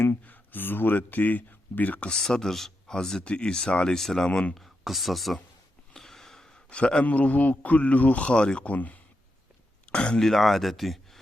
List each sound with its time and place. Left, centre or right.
0.3 s speech: left
2.2 s a man's voice: centre
3.9 s speech: centre
5.9 s a sound: centre
6.7 s a man's voice: left
7.0 s a man's voice: left
8.3 s speech: centre
8.7 s a man's voice: left
9.9 s speech: left
10.2 s speech: centre